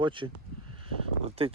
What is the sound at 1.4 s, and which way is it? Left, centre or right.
Speech, centre.